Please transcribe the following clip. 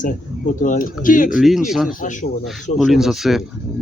Лінза. А що вона? Ну, лінза це.